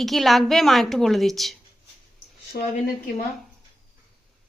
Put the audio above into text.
কী কী লাগবে মা একটু বলে দিচ্ছে। সয়াবিনের কিমা।